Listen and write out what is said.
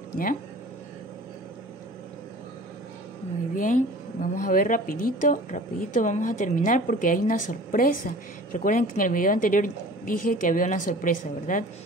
¿Ya? Muy bien, vamos a ver rapidito, rapidito vamos a terminar porque hay una sorpresa. Recuerden que en el video anterior dije que había una sorpresa, ¿verdad?